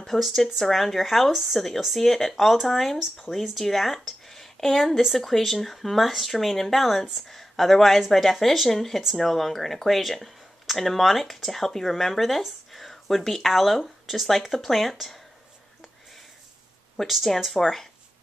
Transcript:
Post-its around your house so that you'll see it at all times. Please do that. And this equation must remain in balance, otherwise, by definition, it's no longer an equation. A mnemonic to help you remember this would be aloe, just like the plant, which stands for